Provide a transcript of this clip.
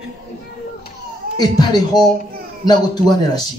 Ĩtarĩ ho na gũtuanĩra cira.